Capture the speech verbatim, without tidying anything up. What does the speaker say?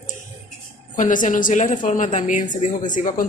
Cuando se anunció la reforma también se dijo que se iba a